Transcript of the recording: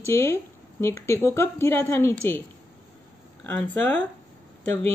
नीचे टेको कब गिरा था नीचे? Answer, the.